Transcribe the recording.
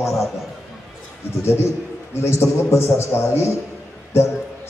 Olahraga. Gitu. Jadi nilai historinya besar sekali dan.